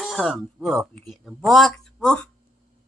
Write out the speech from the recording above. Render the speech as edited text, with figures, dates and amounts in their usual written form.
Comes with. You get the box with.